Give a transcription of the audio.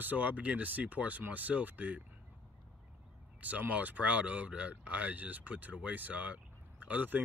So I began to see parts of myself that some I was proud of that I had just put to the wayside. Other things.